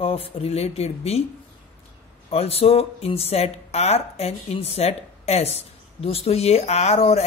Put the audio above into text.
Of related B also in set R and in set S. दोस्तों, ये R और